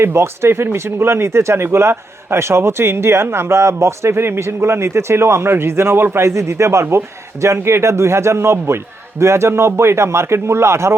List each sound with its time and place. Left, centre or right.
0.0 s speech: right